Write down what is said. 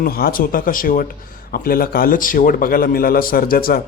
हाच होता का शेवट? आपल्याला कालच शेवट बघायला मिळाला सर्जाचा.